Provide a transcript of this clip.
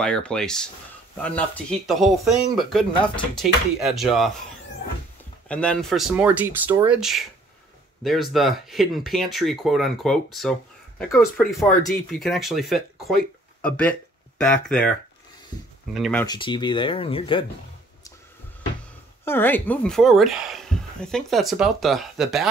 Fireplace. Not enough to heat the whole thing, but good enough to take the edge off. And then for some more deep storage, there's the hidden pantry, quote unquote. So that goes pretty far deep. You can actually fit quite a bit back there. And then you mount your TV there and you're good. All right, moving forward, I think that's about the back.